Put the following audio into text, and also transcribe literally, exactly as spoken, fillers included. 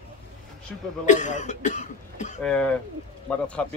Super belangrijk. Uh, maar dat gaat.